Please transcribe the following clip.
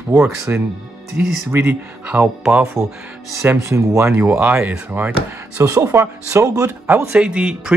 Works, and this is really how powerful Samsung OneUI is, right? So far so good. I would say the